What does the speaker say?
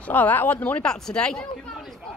It's alright, I want the money back today.